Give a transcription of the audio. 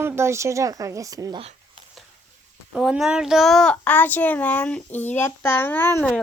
더 시작하겠습니다. 오늘도 아침엔 200방을.